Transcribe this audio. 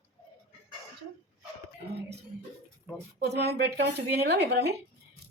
প্রথমে আমি ব্রেড ক্রামে চুবিয়ে নিলাম, এবার আমি।